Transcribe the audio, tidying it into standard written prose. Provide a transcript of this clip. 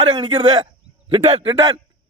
அங்கே நிற்கிறது? Return return.